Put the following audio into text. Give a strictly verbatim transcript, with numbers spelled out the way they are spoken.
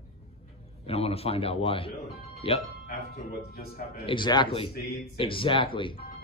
And I want to find out why. Really? Yep. After what just happened in Exactly. States and Exactly.